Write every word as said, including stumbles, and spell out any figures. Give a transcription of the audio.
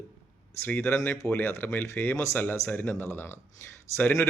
ശ്രീധരനെ പോലെ അത്രമേൽ ഫേമസ് അല്ല സരിൻ എന്നുള്ളതാണ്. സരിൻ ഒരു